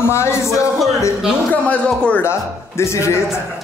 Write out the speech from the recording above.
Mais eu acordei. Nunca mais vou acordar desse jeito.